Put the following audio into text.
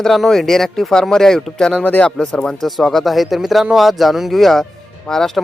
मित्रांनो, Indian active farmer या YouTube चॅनलमध्ये आपलं सर्वांचं स्वागत आहे. तर मित्रांनो, आज जाणून घेऊया महाराष्ट्र.